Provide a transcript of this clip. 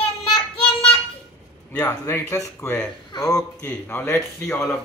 Yeah, so then it's a square. Okay, now let's see all of